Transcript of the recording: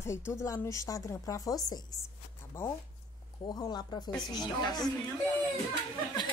Veio tudo lá no Instagram pra vocês, tá bom? Corram lá pra ver os vídeos.